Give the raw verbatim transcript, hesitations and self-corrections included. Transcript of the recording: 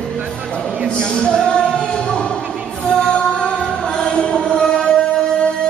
是。